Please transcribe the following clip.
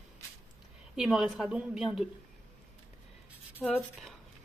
Il m'en restera donc bien deux. Hop.